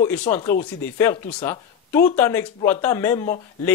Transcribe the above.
Ils sont en train aussi de faire tout ça, tout en exploitant même les